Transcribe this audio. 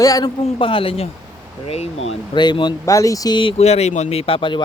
Kuya, anong pong pangalan nyo? Raymond. Raymond. Bali si Kuya Raymond may papaliwanag.